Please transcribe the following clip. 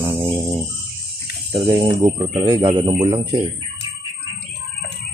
Talaga yung GoPro talaga, gaganon mo lang siya eh.